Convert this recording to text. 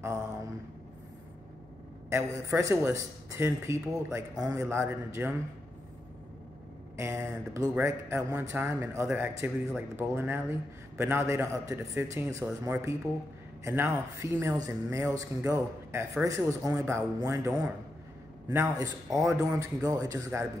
At first it was 10 people, like only allowed in the gym and the Blue Rec at one time, and other activities like the bowling alley. But now they done up to the 15, so it's more people. And now females and males can go. At first it was only by one dorm. Now it's all dorms can go. It just got to be